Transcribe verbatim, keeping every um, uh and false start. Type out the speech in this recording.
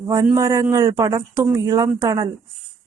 വൻമരങ്ങൾ പടർത്തും ഇളം തണൽ.